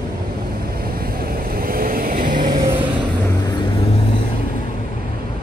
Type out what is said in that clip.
(no speech)